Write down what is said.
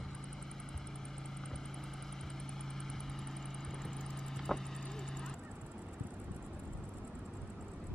(no speech)